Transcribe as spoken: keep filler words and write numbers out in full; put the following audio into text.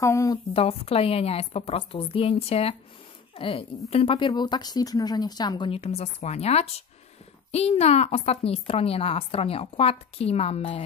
Do wklejenia jest po prostu zdjęcie. Ten papier był tak śliczny, że nie chciałam go niczym zasłaniać. I na ostatniej stronie, na stronie okładki mamy